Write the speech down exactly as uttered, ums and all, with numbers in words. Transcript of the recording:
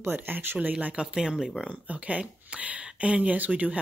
but actually like a family room, okay? And yes, we do have